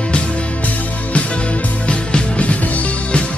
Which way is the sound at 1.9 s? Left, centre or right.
Left.